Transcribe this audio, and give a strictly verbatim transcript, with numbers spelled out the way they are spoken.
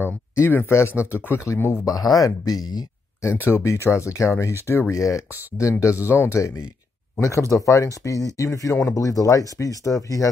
Even fast enough to quickly move behind B until B tries to counter, he still reacts, then does his own technique. When it comes to fighting speed, even if you don't want to believe the light speed stuff, he has